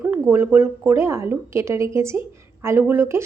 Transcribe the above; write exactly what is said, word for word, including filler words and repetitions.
গোল গোল করে আলু কেটে রেখেছি। আলুগুলোকে।